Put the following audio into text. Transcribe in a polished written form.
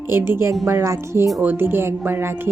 এদিকে একবার রাখি, ওদিকে একবার রাখি।